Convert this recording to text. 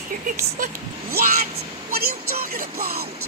Seriously? What? What are you talking about?